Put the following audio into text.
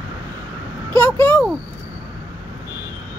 কেউ কেউ।